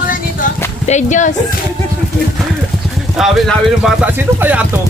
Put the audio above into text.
Tejos. Sabi ng bata, sino kaya to?